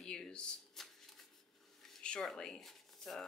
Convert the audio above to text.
Use shortly to